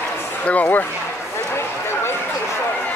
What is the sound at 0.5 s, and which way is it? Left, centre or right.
Speech, left.